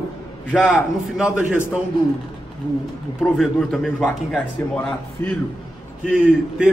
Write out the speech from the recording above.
Já no final da gestão do provedor também, o Joaquim Garcia Morato Filho, que teve